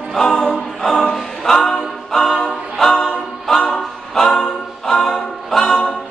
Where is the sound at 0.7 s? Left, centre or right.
Centre.